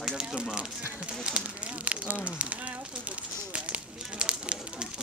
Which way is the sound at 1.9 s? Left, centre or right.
Right.